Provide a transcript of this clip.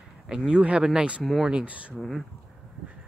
And you have a nice morning soon.